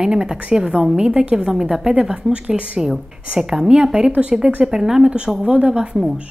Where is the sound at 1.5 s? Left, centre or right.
Centre.